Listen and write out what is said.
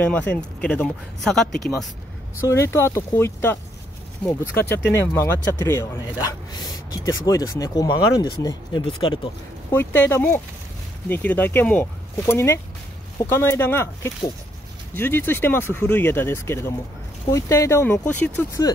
れませんけれども、下がってきます。それとあとこういった、もうぶつかっちゃってね、曲がっちゃってるよね、枝。木ってすごいですね。こう曲がるんですね、ぶつかると。こういった枝も、できるだけもう、ここにね、他の枝が結構充実してます。古い枝ですけれども。こういった枝を残しつつ、